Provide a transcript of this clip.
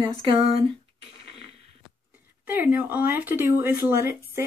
That's gone. There, now all I have to do is let it sit.